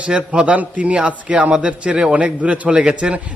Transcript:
প্রধান, তিনি আজকে আমাদের ছেড়ে অনেক দূরে চলে গেছেন।